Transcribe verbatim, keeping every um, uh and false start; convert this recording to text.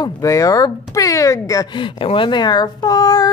They are big. And when they are far